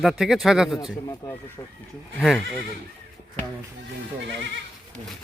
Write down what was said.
দাঁত থেকে 6 দাঁত হচ্ছে। মাথা আছে সব কিছু। হ্যাঁ। এই দেখেন, চাম আছে, লাল। দেখেন।